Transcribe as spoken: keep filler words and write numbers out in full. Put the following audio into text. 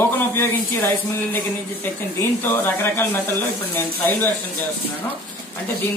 ఉపయోగించి rice mill దగ్గర నుంచి తెచ్చిన దీంతో రకరకాల మెథడ్లో ఇప్పుడు నేను ట్రయల్ వెర్షన్ చేస్తున్నాను. అంటే దీన్ని.